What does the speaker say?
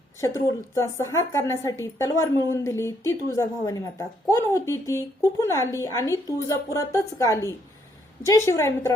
शत्रूचा संहार करण्यासाठी तलवार मिळवून दिली ती तुळजाभवानी माता कोण होती, ती कुठून आली आणि तुळजापुरातच का आली? जय शिवराय मित्रांनो.